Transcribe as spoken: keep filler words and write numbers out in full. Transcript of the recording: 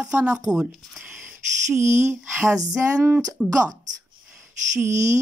فنقول she hasn't got. She.